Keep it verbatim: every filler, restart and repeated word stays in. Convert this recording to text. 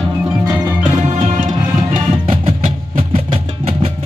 (no speech)